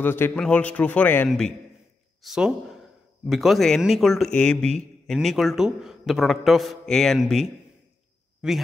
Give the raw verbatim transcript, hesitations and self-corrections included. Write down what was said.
The statement holds true for A and B. So because n equal to A B, n equal to the product of A and B, we